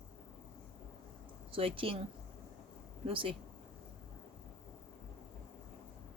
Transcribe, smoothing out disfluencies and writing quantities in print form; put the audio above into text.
สวยจริง ดูสิ